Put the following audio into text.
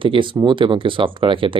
থেকে স্মুথ এবং কি সফট করা খেয়ে।